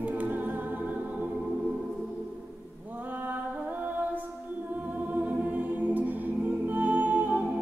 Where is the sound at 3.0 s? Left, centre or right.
Right.